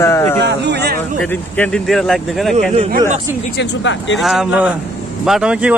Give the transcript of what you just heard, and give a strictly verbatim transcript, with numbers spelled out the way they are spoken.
Canteen क्यान्टिनतिर लाग्दैन canteen. आमा बाटोमा के।